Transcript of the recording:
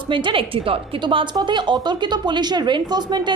একটি দল, কিন্তু মাঝপথেই অতর্কিত পুলিশের রেনফোর্সমেন্টের।